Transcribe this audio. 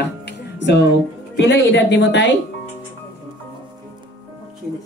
So, pila edad nimo, tay?